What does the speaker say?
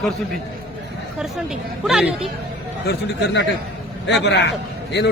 खरसुंडी. खरसुंडी. कुठं आली होती? खरसुंडी, कर्नाटक. ए बरा.